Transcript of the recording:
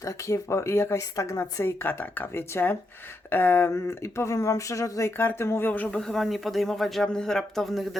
Jakaś stagnacyjka taka, wiecie. I powiem Wam szczerze, tutaj karty mówią, żeby chyba nie podejmować żadnych raptownych